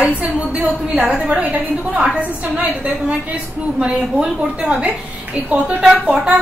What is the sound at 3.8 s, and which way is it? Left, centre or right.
A woman's voice, right.